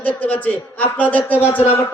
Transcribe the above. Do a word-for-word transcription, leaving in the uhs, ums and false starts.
দেখতে পাচ্ছি, আপনারা দেখতে পাচ্ছেন আমার।